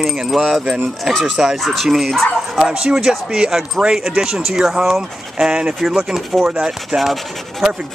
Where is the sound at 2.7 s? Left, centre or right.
Centre.